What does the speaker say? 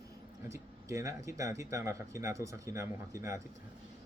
Kena ādittaṃ? Ādittaṃ rāgagginā dosagginā mohagginā,